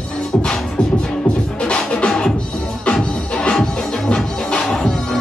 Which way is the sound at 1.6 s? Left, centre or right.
Left.